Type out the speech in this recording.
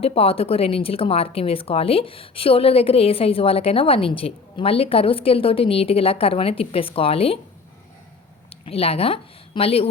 పాతకు 2 ఇంచులకు marking వేసుకోవాలి. Shoulder దగ్గర ఏ size వాళ్ళకైనా 1 ఇంచి. మళ్ళీ కర్వ్ స్కేల్ తోటి నీట్గా ఇలా కర్వ్ అనేది తిప్పేసుకోవాలి ఇలాగా. మళ్ళీ.